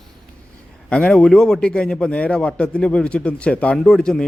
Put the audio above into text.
അങ്ങനെ ഉലുവ പൊട്ടിക്കഴിഞ്ഞപ്പോൾ നേരെ വട്ടത്തിൽ പിടിച്ചിട്ട് തണ്ടൊടിച്ച്.